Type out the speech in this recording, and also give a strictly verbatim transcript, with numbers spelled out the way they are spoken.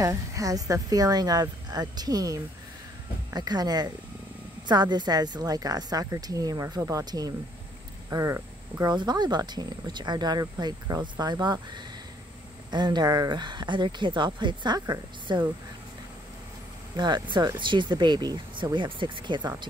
Has the feeling of a team. I kind of saw this as like a soccer team or football team or girls volleyball team, which our daughter played girls volleyball and our other kids all played soccer. So, uh, so she's the baby. So we have six kids all together.